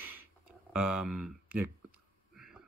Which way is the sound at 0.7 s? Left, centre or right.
Centre.